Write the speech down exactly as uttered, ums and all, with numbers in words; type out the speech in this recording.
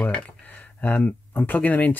Work. Um, I'm plugging them into